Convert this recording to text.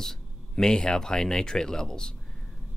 May have high nitrate levels.